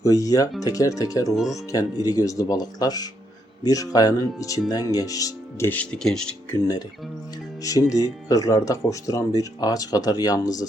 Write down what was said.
Kıyıya teker teker vururken iri gözlü balıklar, bir kayanın içinden geçti gençlik günleri. Şimdi kırlarda koşturan bir ağaç kadar yalnızız.